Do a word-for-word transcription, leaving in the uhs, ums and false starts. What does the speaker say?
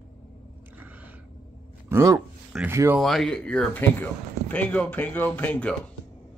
Nope. If you don't like it, you're a pinko. Pinko, pinko, pinko.